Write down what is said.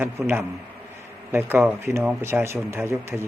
ท่านผู้นำ และก็พี่น้องประชาชนทายกทายิ